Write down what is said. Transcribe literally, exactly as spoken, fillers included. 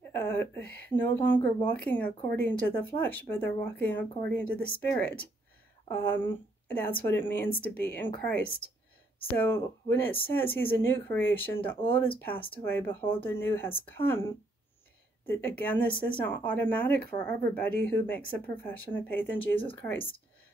Uh, no longer walking according to the flesh, but they're walking according to the Spirit. Um, that's what it means to be in Christ. So when it says he's a new creation, the old has passed away, behold, the new has come. Again, this is not automatic for everybody who makes a profession of faith in Jesus Christ.